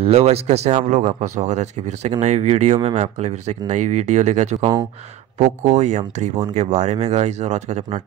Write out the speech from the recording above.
Hello guys, कैसे हैं आप लोग। आपका स्वागत है आज की फिर से एक नई वीडियो में। मैं आपके लिए फिर से एक नई वीडियो लेकर आ चुका हूँ पोको M3 phone के बारे में गाइस। और आज का जो अपना